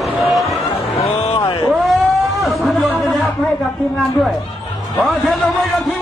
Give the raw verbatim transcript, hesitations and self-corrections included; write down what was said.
โอ้ย โอ้สุดยอดเลยครับ ให้กับทีมงานด้วย ขอเชิญลงไปกับทีม